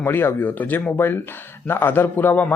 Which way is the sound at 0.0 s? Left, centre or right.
Left.